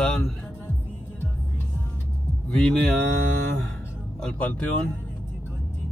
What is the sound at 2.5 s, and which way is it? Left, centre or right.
Speech, centre.